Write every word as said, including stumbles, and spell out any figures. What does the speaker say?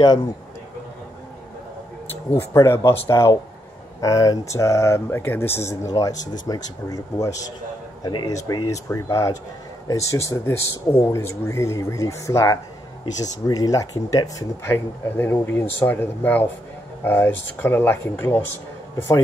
Um, Wolf Predator bust out, and um, again this is in the light, so this makes it probably look worse than it is, but it is pretty bad. It's just that this all is really, really flat. It's just really lacking depth in the paint, and then all the inside of the mouth uh, is kind of lacking gloss. The funny